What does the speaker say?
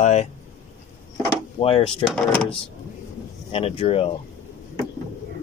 Wire strippers, and a drill.